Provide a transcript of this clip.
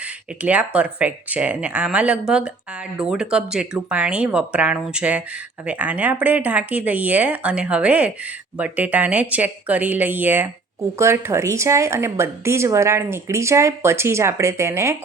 એટલે આ પરફેક્ટ છે. અને આમાં લગભગ આ 1.5 કપ જેટલું પાણી વપરાણું છે. હવે આને આપણે ઢાંકી દઈએ અને હવે બટેટાને ચેક કરી લઈએ. કુકર ઠરી જાય અને બધી જ વરાળ નીકળી જાય પછી જ આપણે તેને.